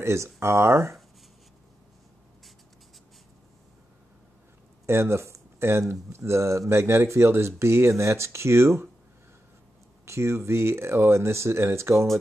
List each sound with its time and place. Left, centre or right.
0.0 s speech: right
4.8 s speech: right
10.0 s speech: right